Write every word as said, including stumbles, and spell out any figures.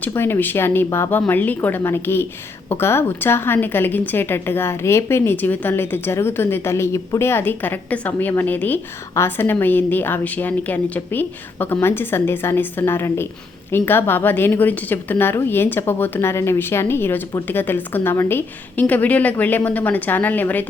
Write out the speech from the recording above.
మర్చిపోయిన విషయాన్ని బాబా మళ్ళీ కూడా మనకి ఒక ఉత్సాహాన్ని కలిగించేటట్టుగా, రేపే నీ జీవితంలో ఇది జరుగుతుంది తల్లి, ఇప్పుడే అది కరెక్ట్ సమయం అనేది ఆసన్నమైంది ఆ విషయానికి అని చెప్పి ఒక మంచి సందేశాన్ని ఇస్తున్నారండి. ఇంకా బాబా దేని గురించి చెబుతున్నారు, ఏం చెప్పబోతున్నారనే విషయాన్ని ఈరోజు పూర్తిగా తెలుసుకుందామండి. ఇంకా వీడియోలోకి వెళ్లే ముందు మన ఛానల్ని ఎవరైతే